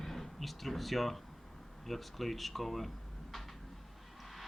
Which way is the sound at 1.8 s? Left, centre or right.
Centre.